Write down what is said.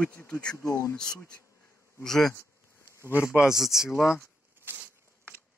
І то чудово несуть. Вже верба зацвіла.